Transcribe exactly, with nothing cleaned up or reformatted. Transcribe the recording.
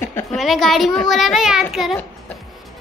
मैंने गाड़ी में बोला था, याद करो।